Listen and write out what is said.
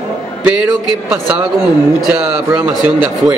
Pero que pasaba como mucha programación de afuera.